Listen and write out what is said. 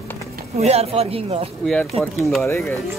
We are फर्किङ घर। We are फर्किङ घर है गाइस।